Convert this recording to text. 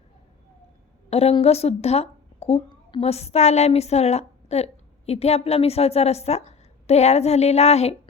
रंगसुद्धा खूप मस्त आला आहे मिसळला. तर इथे आपला मिसळचा रस्सा तयार झालेला आहे.